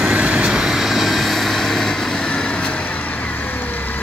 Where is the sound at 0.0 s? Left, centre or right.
Right; by 2.7 s left.